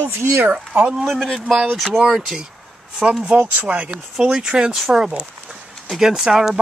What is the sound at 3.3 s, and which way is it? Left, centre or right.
Speech, right.